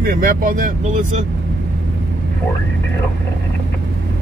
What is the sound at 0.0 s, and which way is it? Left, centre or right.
Speech, right.